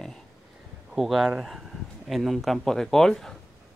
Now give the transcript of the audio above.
jugar en un campo de golf.